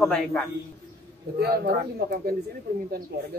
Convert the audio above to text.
Kebaikan. Berarti almarhum dimakamkan di sini permintaan keluarga.